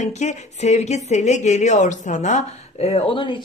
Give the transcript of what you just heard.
Ki sevgi seli geliyor sana. Onun